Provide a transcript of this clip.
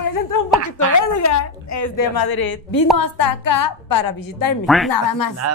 Presento un poquito. Edgar es de Madrid. Vino hasta acá para visitarme. Nada más. Nada.